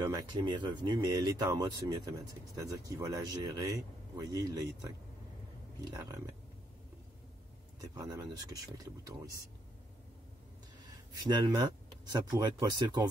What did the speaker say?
Là, ma clim est revenue, mais elle est en mode semi-automatique. C'est-à-dire qu'il va la gérer. Vous voyez, il l'a éteint. Puis il la remet. Dépendamment de ce que je fais avec le bouton ici. Finalement, ça pourrait être possible qu'on